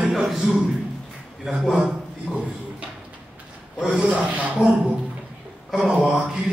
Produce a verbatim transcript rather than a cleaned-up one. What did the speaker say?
Vizuri inakuwa iko vizuri. Kwa hiyo sasa Makongo kama wawakilishi.